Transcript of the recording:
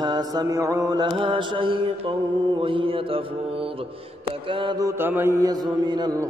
سمعوا لها شهيقا وهي تفور تكاد تميز من.